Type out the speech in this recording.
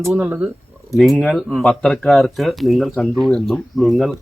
എന്നുള്ളത് നിങ്ങൾ പത്രക്കാർക്ക് നിങ്ങൾ കണ്ടു എന്നും നിങ്ങൾ.